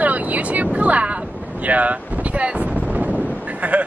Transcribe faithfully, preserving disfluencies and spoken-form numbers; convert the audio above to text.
Little YouTube collab. Yeah. Because.